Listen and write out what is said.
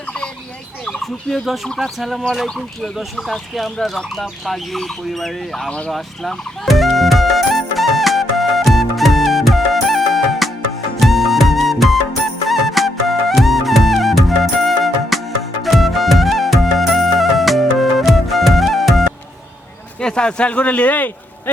সুপ্রিয় দর্শক, আসসালামু আলাইকুম। প্রিয় দর্শক, আজকে আমরা রত্না পাগলি পরিবারে আবারও আসলাম। এ সাল করে লে।